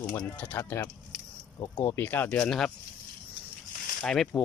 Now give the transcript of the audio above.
ดูมันชัดๆนะครับ โกโก้ปี 9 เดือนนะครับ ใครไม่ปลูก